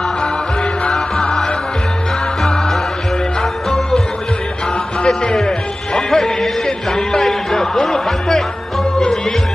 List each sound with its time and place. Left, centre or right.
0.8 s music: centre
5.0 s speech: centre